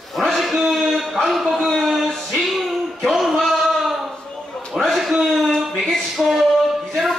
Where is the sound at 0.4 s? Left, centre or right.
Centre.